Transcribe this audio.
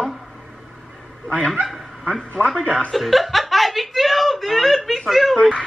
I'm flabbergasted. Me too, dude. Me too.